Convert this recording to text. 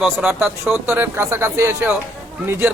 বছর, অর্থাৎ 70-এর কাছাকাছি এসেও নিজের।